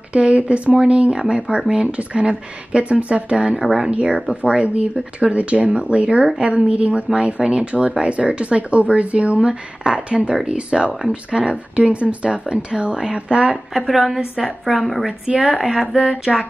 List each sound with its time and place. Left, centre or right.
0.1 s speech: right
13.7 s a woman's voice: centre
15.2 s a woman's voice: centre